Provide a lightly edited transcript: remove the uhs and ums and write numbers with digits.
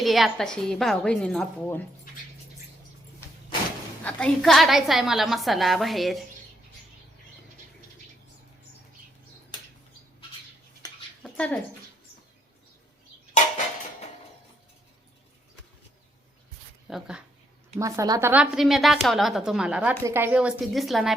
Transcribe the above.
आताशी भाऊ बहिणीनं आपण आता ही काढायचा आहे मला मसाला बाहेर. आता रे हो का मसाला आता रात्री मी दाखवला होता तुम्हाला, रात्री काय व्यवस्थित दिसला नाही.